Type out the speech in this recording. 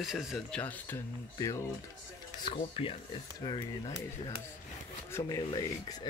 This is a Justin build scorpion. It's very nice. It has so many legs.